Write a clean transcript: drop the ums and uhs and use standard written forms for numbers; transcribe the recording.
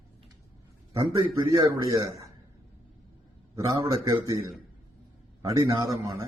தந்தை பெரியாருடைய திராவிட கருத்தியல் அடிநாதமான